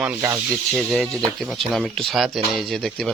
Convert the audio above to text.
গাছ দিচ্ছে, যে দেখতে পাচ্ছেন, আমি একটু ছায়াতে নেই, যে দেখতে পাচ্ছেন।